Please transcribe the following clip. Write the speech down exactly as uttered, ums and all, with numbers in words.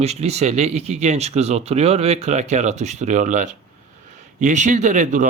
Liseli iki genç kız oturuyor ve kraker atıştırıyorlar. Yeşildere durağı.